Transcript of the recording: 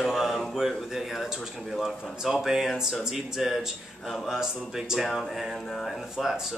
So yeah, that tour's going to be a lot of fun. It's all bands, so it's Eden's Edge, us, Little Big Town, and the Flats. So.